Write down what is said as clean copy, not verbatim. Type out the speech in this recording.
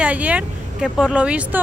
Ayer que por lo visto